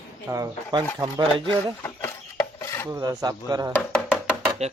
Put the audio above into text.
હા, પંખા ભરાઈ ગયો હતા, બધા સાફ કરે.